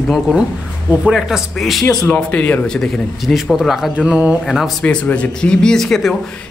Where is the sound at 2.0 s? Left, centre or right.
Centre.